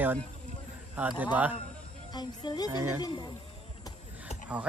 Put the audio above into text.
Ngayon. Ah, diba? I'm still using the Ayan. beanbag. Okay.